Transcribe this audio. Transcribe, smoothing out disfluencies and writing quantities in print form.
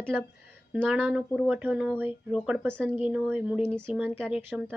મતલબ નાણાંનો પુરવઠો ન હોય, રોકડ પસંદગી ન હોય, મૂડીની સીમાંત કાર્યક્ષમતા.